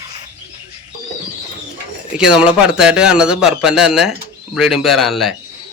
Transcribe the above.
Okay, നമ്മളിപ്പോൾ അടുത്തായിട്ട് കാണുന്നത് ബർപ്പന്റെ തന്നെ ബ്രീഡിംഗ് പെയറാണല്ലേ?